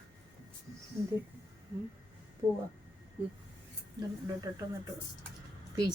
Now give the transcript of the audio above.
എന്ത് പോവാ? ഇട്ടിട്ട്.